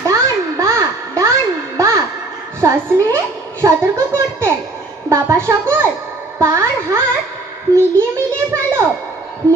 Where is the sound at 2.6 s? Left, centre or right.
Right.